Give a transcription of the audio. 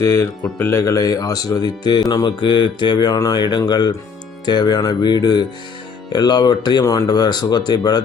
பிள்ளைகளை ஆசீர்வதித்து நமக்கு தேவையான இடங்கள், தேவையான வீடு எல்லாவற்றையும் ஆண்டவர் சுகத்தை பல.